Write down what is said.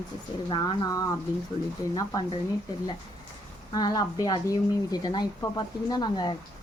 சரி வேணாம் அப்படின்னு சொல்லிட்டு என்ன பண்ணுறதுனே தெரில. அதனால் அப்படியே அதையுமே விட்டுட்டேன்னா இப்போ பார்த்தீங்கன்னா நாங்கள்.